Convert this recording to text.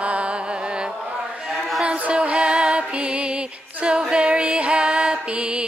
I'm so happy, so very happy.